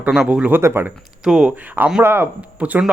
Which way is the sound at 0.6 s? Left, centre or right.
Right.